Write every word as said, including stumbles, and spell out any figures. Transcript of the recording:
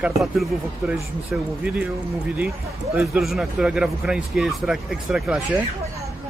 Karpaty Lwów, o której żeśmy sobie mówili, mówili, to jest drużyna, która gra w ukraińskiej ekstraklasie.